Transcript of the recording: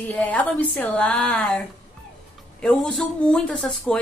água micelar. Eu uso muito essas coisas.